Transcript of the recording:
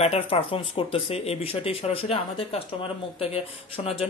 Better performance করতেছে, এই বিষয়টি সরাসরি আমাদের কাস্টমারের মুখ থেকে শোনার জন্য।